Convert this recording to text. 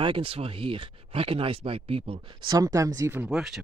Dragons were here, recognized by people, sometimes even worshipped.